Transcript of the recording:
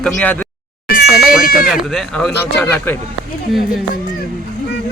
ಕಮ್ಮಿ ಆದ್ರೆ ಕಮ್ಮಿ ಆಗ್ತದೆ, ಅವಾಗ ನಾವು ಚಾರ್ಜ್ ಹಾಕ್ತಾ ಇದ್ದೀವಿ. ಹ್ಞೂ ಹ್ಞೂ ಹ್ಞೂ.